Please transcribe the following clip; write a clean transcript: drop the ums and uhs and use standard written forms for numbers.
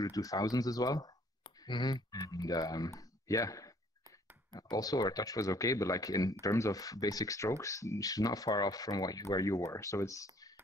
the 2000s as well. And yeah, also her touch was okay, but like in terms of basic strokes, she's not far off from where you were. So it's